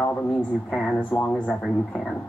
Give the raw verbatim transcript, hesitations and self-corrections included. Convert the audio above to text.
All the means you can, as long as ever you can.